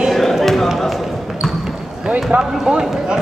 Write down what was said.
Boy, trap you, boy.